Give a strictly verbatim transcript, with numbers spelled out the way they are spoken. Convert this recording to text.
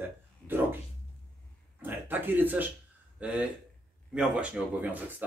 drogi. Taki rycerz miał właśnie obowiązek